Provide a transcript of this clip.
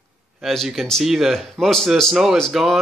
As you can see, most of the snow is gone.